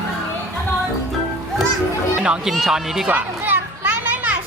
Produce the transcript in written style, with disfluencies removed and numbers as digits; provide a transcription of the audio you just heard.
น้องกินช้อนนี้ดีกว่า ไม่ไม่ไม่